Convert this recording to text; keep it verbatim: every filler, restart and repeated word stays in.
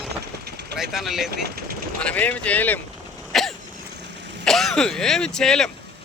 రైతన్న లేనిది మనమేమి చేయలేము, ఏమి చేయలేం.